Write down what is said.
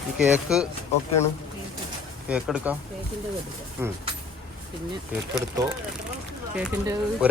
ഈ കേക്ക് ഓക്കെയാണ്. കേക്ക് എടുക്കാം. കേക്ക് എടുത്തോ. കേക്കിന്റെ.